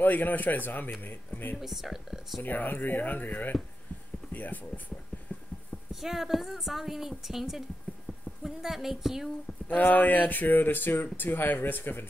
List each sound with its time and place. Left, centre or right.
0.0 s speech: left
1.6 s a woman's voice: centre
2.4 s speech: left
5.9 s a woman's voice: centre
9.7 s speech: left